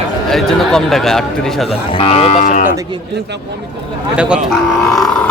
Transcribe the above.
এই জন্য কম টাকা, 38,000। আর ওই পাশেরটা দেখি একটু, এটা কত?